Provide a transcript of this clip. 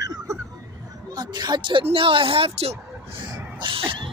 I got to, now I have to.